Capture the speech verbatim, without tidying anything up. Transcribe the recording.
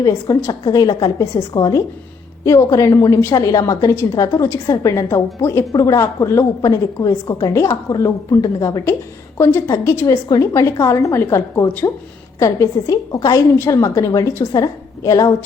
వేసుకొని చక్కగా ఇలా కలిపేసేసుకోవాలి. ఇది ఒక రెండు మూడు నిమిషాలు ఇలా మగ్గనిచ్చిన తర్వాత రుచికి సరిపడినంత ఉప్పు. ఎప్పుడు కూడా ఆకుకూరలో ఉప్పు అనేది ఎక్కువ వేసుకోకండి, ఆకుకూరలో ఉప్పు ఉంటుంది కాబట్టి కొంచెం తగ్గించి వేసుకోండి. మళ్ళీ కావాలంటే మళ్ళీ కలుపుకోవచ్చు. కలిపేసేసి ఒక ఐదు నిమిషాలు మగ్గనివ్వండి. చూసారా ఎలా వచ్చింది?